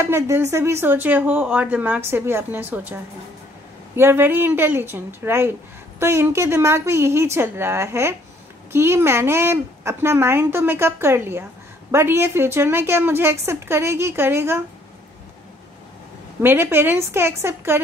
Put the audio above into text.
अपने दिल से भी सोचे हो और दिमाग से भी आपने सोचा है। You are very intelligent, right? तो इनके दिमाग में यही चल रहा है कि मैंने अपना माइंड तो मेकअप कर लिया, बट ये फ्यूचर में क्या मुझे एक्सेप्ट करेगी, करेगा, मेरे पेरेंट्स क्या एक्सेप्ट।